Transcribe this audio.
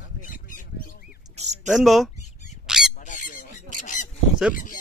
Rainbow. Sip.